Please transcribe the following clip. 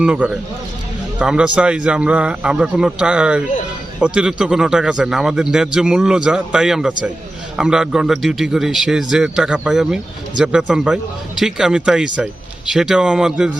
করে। তো আমরা চাই যে আমরা কোনো অতিরিক্ত কোনো টাকা চাই না, আমাদের ন্যায্য মূল্য যা তাই আমরা চাই। আমরা 8 ঘন্টা ডিউটি করি, সে যে টাকা পাই, আমি যে বেতন পাই, ঠিক আমি তাই চাই। সেটাও আমাদের।